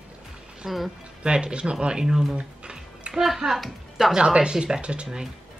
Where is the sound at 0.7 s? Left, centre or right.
Centre.